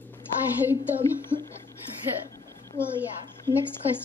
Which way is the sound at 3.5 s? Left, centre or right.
Left.